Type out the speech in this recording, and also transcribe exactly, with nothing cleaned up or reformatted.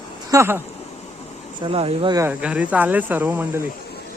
चला, हे बघा, घरी चालले सर्व मंडळी.